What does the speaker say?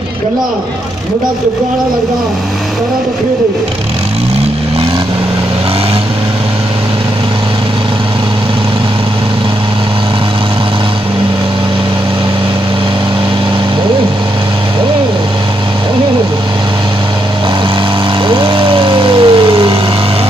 گلاں منڈا دگا والا لگدا، سارا وکھرے بھئی۔